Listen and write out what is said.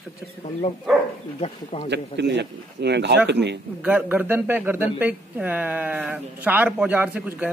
मतलब जख्म कहाँ? घाव कितने हैं? गर्दन पे शार्प औजार से कुछ गहरा।